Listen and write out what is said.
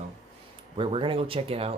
We're gonna go check it out.